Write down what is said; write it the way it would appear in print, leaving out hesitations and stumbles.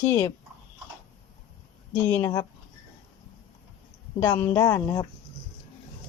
ที่ ดีนะครับ ดำด้านนะครับ